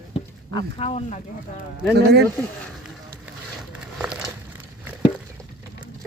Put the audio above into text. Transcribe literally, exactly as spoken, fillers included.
আর খাওয়ান না। নেন, নেন, ধরছি।